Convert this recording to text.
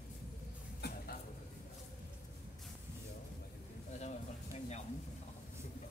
Iya, Xong rồi nyom.